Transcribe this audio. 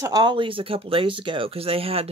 To Ollie's a couple days ago because they had